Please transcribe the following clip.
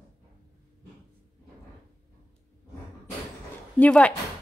Như vậy,